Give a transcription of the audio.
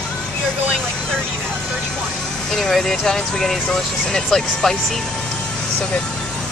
We are going like 30 now, 31. Anyway, the Italian spaghetti is delicious and it's like spicy. So good.